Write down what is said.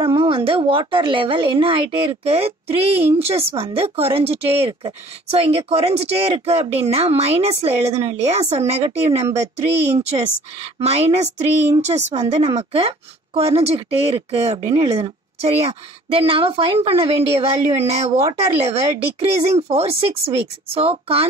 வந்து water level என்ன ஆகிட்டே இருக்கு? 3 இன்ச்சஸ் வந்து குறைஞ்சிட்டே இருக்கு. ஸோ இங்கே குறைஞ்சிட்டே இருக்கு அப்படின்னா மைனஸில் எழுதணும் இல்லையா? So negative number 3 inches, minus 3 inches வந்து நமக்கு குறைஞ்சிக்கிட்டே இருக்கு அப்படின்னு எழுதணும், சரியா? தென் நாம ஃபைண்ட் பண்ண வேண்டிய வேல்யூ என்ன? Water level decreasing for 6 weeks. So.